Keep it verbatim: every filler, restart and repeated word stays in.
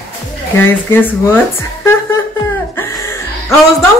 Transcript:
Guys, guess what? I was down.